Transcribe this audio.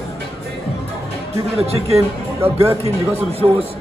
Two pieces of chicken, got gherkin, you got some sauce.